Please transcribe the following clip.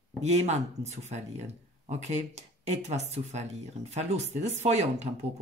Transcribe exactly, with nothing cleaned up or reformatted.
Jemanden zu verlieren, okay? Etwas zu verlieren, Verluste, das Feuer unterm Popo.